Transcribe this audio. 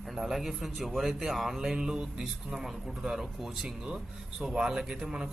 And అలాగే friends, ఎవరైతే ఆన్లైన్లో తీసుకుందాం అనుకుంటున్నారో కోచింగ్, సో వాళ్ళకైతే మనకు.